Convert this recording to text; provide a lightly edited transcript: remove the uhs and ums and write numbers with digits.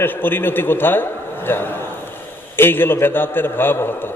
পরিণতি কোথায়? জাহান্নাম। এই গেল বেদাতের ভয়াবহতা।